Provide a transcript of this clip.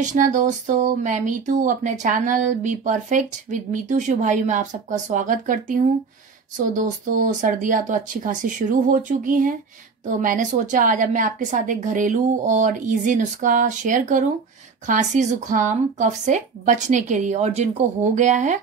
कृष्णा दोस्तों, मैं मीतू अपने channel be perfect with Meetu Shubhayu में आप सबका स्वागत करती हूँ। सो दोस्तों, सर्दियाँ तो अच्छी खासी शुरू हो चुकी हैं, तो मैंने सोचा आज अब मैं आपके साथ एक घरेलू और इजी नुस्खा शेयर करूँ खांसी ज़ुकाम कफ से बचने के लिए, और जिनको हो गया है।